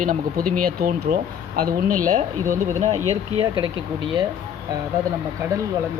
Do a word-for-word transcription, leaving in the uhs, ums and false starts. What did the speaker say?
நமக்கு புதுமையாக தோன்றும். அது ஒன்றும் இல்லை, இது வந்து பார்த்திங்கன்னா இயற்கையாக கிடைக்கக்கூடிய, அதாவது நம்ம கடல் வளங்கள்.